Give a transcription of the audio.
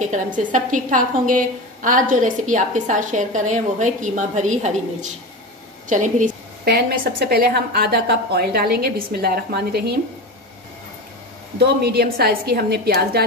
के करम से सब ठीक ठाक होंगे। आज जो रेसिपी आपके साथ शेयर कर रहे हैं वो है कीमा भरी हरी मिर्च। चलें फिर इस पैन में सबसे पहले हम आधा कप ऑयल डालेंगे। बिस्मिल्लाहिर्रहमानिर्रहीम। 2 मीडियम साइज़ की हमने प्याज डाली।